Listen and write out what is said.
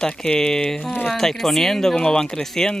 Que estáis poniendo, cómo van creciendo.